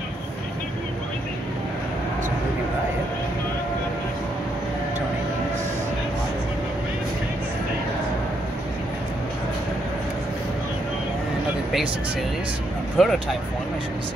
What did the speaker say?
So Ruby Riott, Tony Nese. Another basic series, a prototype form, I should say.